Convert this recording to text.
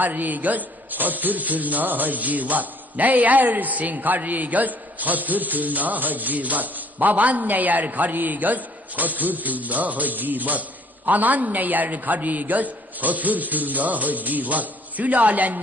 Karı göz, Katır tırnağı Hacivat. Ne yersin karı göz? Katır tırnağı Hacivat. Baban ne yer karı göz? Katır tırnağı Hacivat. Anan ne yer karı göz? Katır tırnağı Hacivat. Sülalen.